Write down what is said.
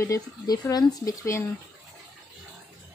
The difference between.